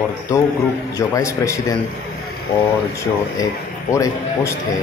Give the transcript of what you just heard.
और दो ग्रुप जो वाइस प्रेसिडेंट और जो एक और एक पोस्ट है।